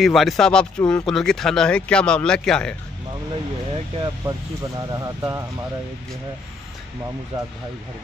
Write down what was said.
वारिस साहब, आप कुंदरकी थाना है, क्या मामला क्या है? मामला ये है कि पर्ची बना रहा था हमारा एक जो है मामूजाद भाई घर।